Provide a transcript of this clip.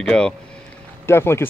Go. Definitely could.